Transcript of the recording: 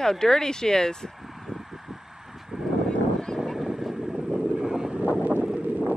How dirty she is.